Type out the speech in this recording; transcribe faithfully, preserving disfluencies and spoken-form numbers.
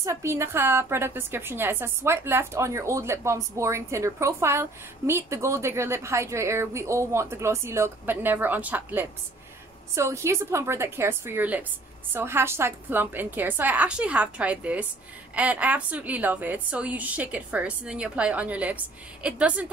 Sa pinaka product description niya, it says, swipe left on your old lip balm's boring Tinder profile. Meet the Gold Digger Lip Hydrator. We all want the glossy look, but never on chapped lips. So here's a plumper that cares for your lips. So hashtag plump and care. So I actually have tried this and I absolutely love it. So you just shake it first and then you apply it on your lips. It doesn't